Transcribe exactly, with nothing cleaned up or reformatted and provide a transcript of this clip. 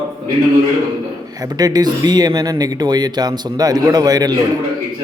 నిన్న నూరేళ్ళు బతుకుతారు. హెపటైటిస్ బి ఏమైనా నెగిటివ్ అయ్యే ఛాన్స్ ఉందా? అది కూడా వైరల్. నేను కూడా.